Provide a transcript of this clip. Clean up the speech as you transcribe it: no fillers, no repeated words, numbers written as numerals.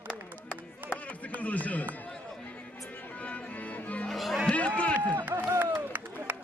40 секунд залишилось. 19.